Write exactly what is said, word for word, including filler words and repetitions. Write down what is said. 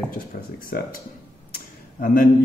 Just press accept. And then